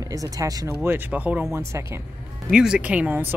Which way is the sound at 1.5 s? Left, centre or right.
Right.